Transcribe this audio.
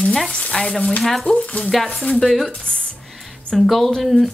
Next item we have, ooh, we've got some boots. Some golden